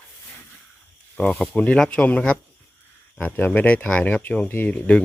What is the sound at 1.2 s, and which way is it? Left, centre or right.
Speech, centre.